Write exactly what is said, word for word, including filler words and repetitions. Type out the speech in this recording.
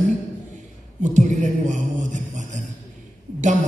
Mũtũrĩre-inĩ wao wothe, Mwathani. Ndama.